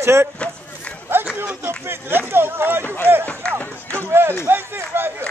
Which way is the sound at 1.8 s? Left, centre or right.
Right.